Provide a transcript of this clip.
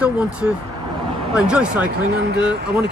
Don't want to. I enjoy cycling and I want to.